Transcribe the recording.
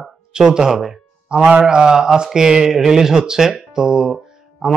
চলতে হবে। আমার আজকে রিলিজ হচ্ছে, তো। আমার।